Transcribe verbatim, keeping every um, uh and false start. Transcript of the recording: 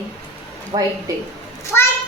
White day. White.